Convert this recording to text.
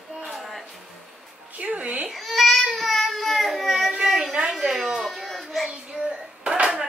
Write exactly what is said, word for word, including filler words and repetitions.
はい。キウイ？キウイないんだよ。バナナ。